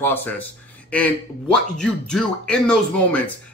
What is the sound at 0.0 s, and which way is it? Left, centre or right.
A man's voice, centre.